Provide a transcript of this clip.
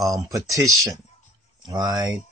petition, right?